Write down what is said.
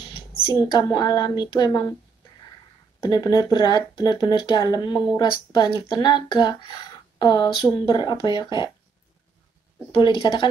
Sing kamu alami itu emang benar-benar berat, benar-benar dalam, menguras banyak tenaga, sumber apa ya, kayak boleh dikatakan.